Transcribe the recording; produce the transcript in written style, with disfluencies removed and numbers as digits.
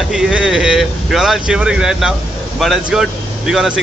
Yeah, we are all shivering right now, but it's good. We're gonna sing.